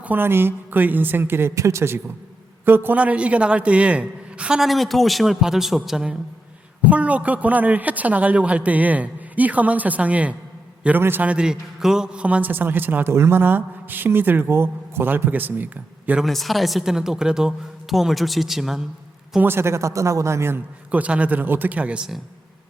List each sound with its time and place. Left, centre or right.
0.0 s speech: right
2.6 s speech: right
3.0 s a woman's voice: centre
4.6 s speech: centre
6.8 s a man's voice: right
11.3 s a man's voice: centre
16.2 s speech: centre
19.4 s speech: right
20.9 s a man's voice: right